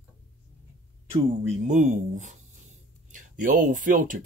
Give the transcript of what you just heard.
To remove the old filter.